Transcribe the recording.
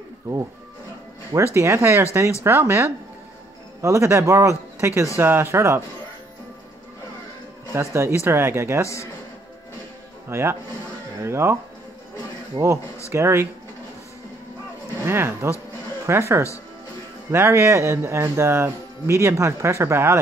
Oh, where's the anti-air standing strong, man? Oh, look at that Balrog take his shirt off. That's the Easter egg, I guess. Oh yeah, there you go. Oh, scary. Man, those pressures. Lariat and medium punch pressure by Alex.